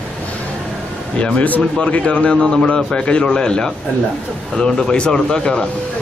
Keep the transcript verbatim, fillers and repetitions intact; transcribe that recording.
ഈ അമ്യൂസ്മെൻറ്റ് പാർക്കിൽ കയറുന്നതൊന്നും നമ്മുടെ പാക്കേജിലുള്ളതല്ല. അല്ല. അതുകൊണ്ട് പൈസ കൊടുത്താൽ കയറാം.